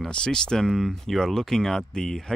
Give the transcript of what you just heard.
System. You are looking at the